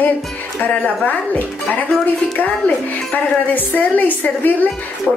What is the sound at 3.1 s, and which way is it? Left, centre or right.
A woman's voice, left.